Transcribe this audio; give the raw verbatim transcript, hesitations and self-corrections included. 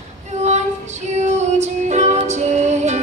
I want you to notice.